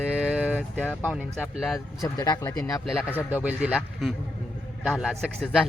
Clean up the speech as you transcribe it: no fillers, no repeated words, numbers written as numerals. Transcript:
त्या पाहुण्यांचा आपला शब्द टाकला, त्यांनी आपल्याला एका शब्द बैल दिला. झाला, सक्सेस झाला.